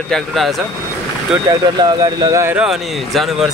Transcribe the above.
Tractor आएछ, त्यो ट्र्याक्टरलाई अगाडि लगाएर अनि जानुपर्छ।